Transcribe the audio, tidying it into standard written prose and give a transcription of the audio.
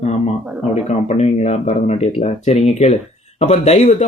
ஆமா, அப்படி பண்ணுவீங்களா பரதநாட்டியத்துல? சரிங்க கேளு. அப்ப தெய்வத்தை.